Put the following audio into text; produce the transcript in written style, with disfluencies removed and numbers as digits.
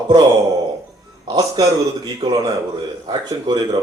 அப்புறம் ஆஸ்கார் விருதுக்கு ஈக்குவலான ஒரு ஆக்ஷன் கோரியோகிராஃபர்.